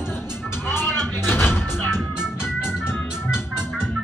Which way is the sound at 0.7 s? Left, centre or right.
Left.